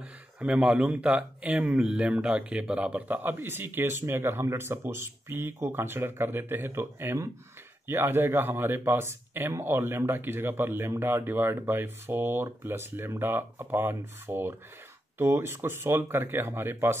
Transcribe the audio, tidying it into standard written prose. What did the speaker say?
हमें मालूम था m lambda के बराबर था। अब इसी केस में अगर हम let suppose p को कंसिडर कर देते हैं तो m ये आ जाएगा हमारे पास m और लेमडा की जगह पर lambda divide by 4 plus lambda upon 4। तो इसको सॉल्व करके हमारे पास।